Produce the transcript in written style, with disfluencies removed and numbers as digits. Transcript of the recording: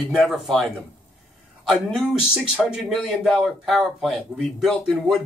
We'd never find them. A new $600 million power plant will be built in Woodbridge.